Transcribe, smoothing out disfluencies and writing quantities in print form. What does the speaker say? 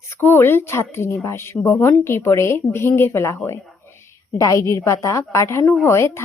School ছাত্রীনিবাস ভবনটি পরে ভেঙে ফেলা হয়। ডায়েরির পাতা পাঠানো হয়।